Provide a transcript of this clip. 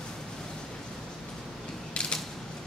(no speech)